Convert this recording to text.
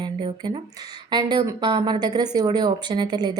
ఓకేనా? అండ్ మన దగ్గర సిఓడి ఆప్షన్ అయితే లేదు.